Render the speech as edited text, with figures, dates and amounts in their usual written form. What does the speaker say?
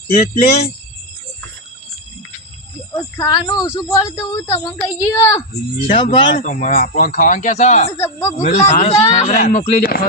એટલે? ખાવાનું ઓછું પડે તો હું તમને કહી ગયો. શેમ પણ? તો આપણને ખાવાનું કે છે? મને જબ્બર ભૂખ લાગી છે. ખવડાવીને મોકલી દો.